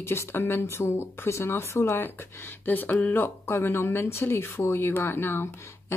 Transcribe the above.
Just a mental prison. I feel like there's a lot going on mentally for you right now.